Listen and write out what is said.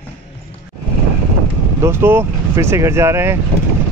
दोस्तों फिर से घर जा रहे हैं।